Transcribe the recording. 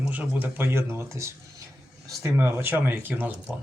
Вже буде поєднуватись з тими овочами, які в нас в банку.